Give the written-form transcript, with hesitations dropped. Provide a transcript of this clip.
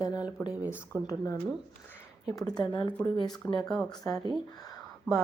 ధనియాల పొడి వేసుకుంటున్నాను. ఇప్పుడు ధనియాల పొడి వేసుకున్నాక ఒకసారి బాగా.